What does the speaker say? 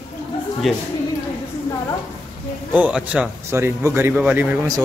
ये ओ अच्छा सॉरी, वो गरीबों वाली मेरे को मैं।